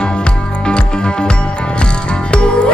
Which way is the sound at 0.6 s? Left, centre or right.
Left.